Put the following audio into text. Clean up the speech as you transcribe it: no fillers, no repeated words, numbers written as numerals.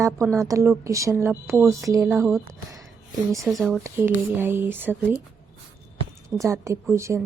आपण आता लोकेशनला पोहोचलेलो आहोत. त्यांनी सजावट केलेली आहे सगळी. जाते पूजन.